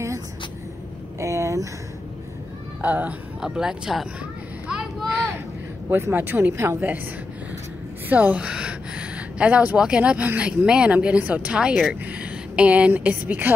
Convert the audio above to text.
Pants and a black top with my 20-pound vest. So as I was walking up, I'm like, man, I'm getting so tired. And it's because